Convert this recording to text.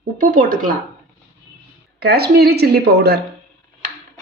உப்பு போட்டுக்கலாம். Kashmiri chilli powder.